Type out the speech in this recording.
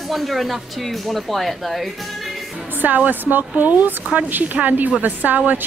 Wonder enough to want to buy it though. Sour Smog Balls, crunchy candy with a sour